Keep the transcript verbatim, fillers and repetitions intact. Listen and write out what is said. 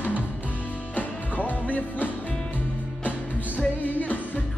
Call me a fool, you say it's a